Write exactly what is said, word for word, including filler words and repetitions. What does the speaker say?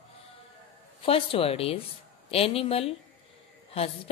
First word is animal husbandry.